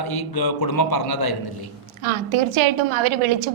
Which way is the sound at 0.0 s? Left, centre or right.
Left.